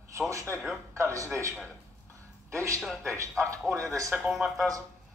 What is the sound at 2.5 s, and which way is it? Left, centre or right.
A man's voice, right.